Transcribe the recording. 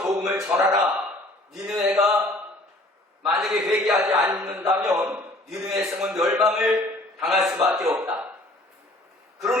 복음을 전하라. 니느웨가 만약에 회개하지 않는다면 니느웨 성은 멸망을 당할 수밖에 없다. 그런